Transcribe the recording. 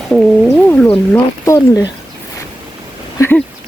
โอ้หล่นรอบต้นเลย